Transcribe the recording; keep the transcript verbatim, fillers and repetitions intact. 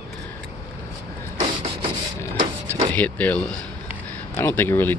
Yeah, took a hit there. I don't think it really